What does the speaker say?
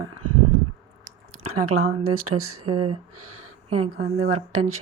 எனக்கெலாம் வந்து ஸ்ட்ரெஸ்ஸு, எனக்கு வந்து ஒர்க் டென்ஷன்.